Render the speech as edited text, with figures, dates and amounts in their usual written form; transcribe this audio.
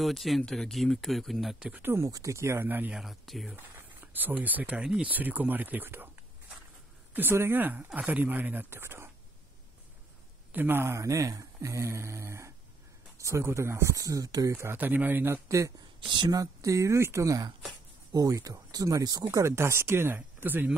稚園というか義務教育になっていくと、目的やら何やらっていう、そういう世界に刷り込まれていくと。で、それが当たり前になっていくと。で、まあね、そういうことが普通というか当たり前になってしまっている人が多いと。つまりそこから出し切れない。要するに。